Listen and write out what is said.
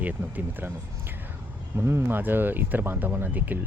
येत नव्हती मित्रांनो. म्हणून माझं इतर बांधवांना देखील.